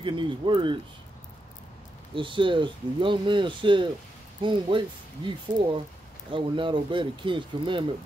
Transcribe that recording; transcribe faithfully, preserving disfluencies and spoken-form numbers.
These words, it says, the young man said, Whom wait ye for? I will not obey the king's commandment.